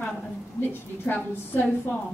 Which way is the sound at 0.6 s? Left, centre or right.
Left.